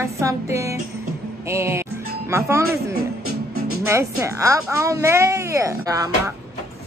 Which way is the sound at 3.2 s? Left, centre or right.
Right.